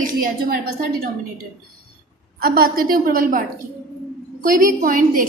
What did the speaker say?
लिख लिया जो हमारे पास था डिनोमिनेटर। अब बात करते हैं ऊपर वाली पार्ट की। कोई भी एक पॉइंट देख।